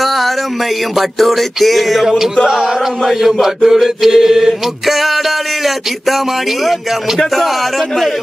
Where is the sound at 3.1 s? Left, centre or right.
Centre.